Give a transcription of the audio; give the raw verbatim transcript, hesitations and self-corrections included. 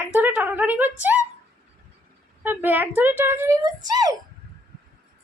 Bag ধরে টানাটানি করছে, ব্যাগ ধরে টানাটানি করছে।